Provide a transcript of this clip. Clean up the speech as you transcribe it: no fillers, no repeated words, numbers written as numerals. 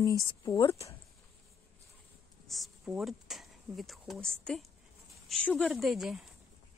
Мій спорт. Спорт від хости. Sugar Daddy.